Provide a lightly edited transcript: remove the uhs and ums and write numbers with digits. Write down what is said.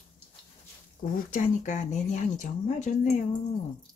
꾹 짜니까 냉향이 정말 좋네요.